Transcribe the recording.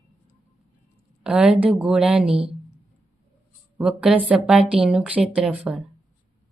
અર્ધગોળાની વક્ર સપાટીનું ક્ષેત્રફળ.